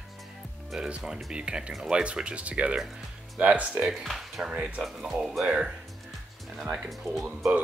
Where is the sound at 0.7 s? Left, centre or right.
Centre.